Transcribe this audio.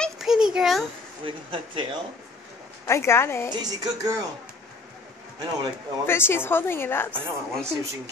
Hi, pretty girl. Wiggle that tail. I got it. Daisy, good girl. I know, but I want. But she's holding it up. I know. I want to see if she can.